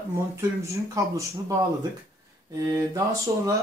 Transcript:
Monitörümüzün kablosunu bağladık. Daha sonra